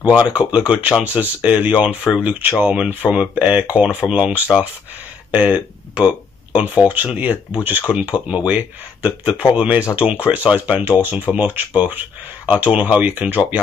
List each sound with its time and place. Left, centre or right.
0.0 s speech: right
10.8 s speech: right